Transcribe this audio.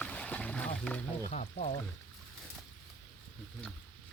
เอาหัวข้าพ่อ